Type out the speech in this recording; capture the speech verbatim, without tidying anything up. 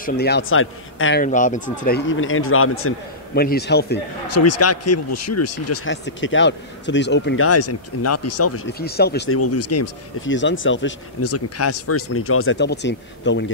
From the outside. Aaron Robinson today, even Andrew Robinson when he's healthy. So he's got capable shooters. He just has to kick out to these open guys and, and not be selfish. If he's selfish, they will lose games. If he is unselfish and is looking pass first when he draws that double team, they'll win games.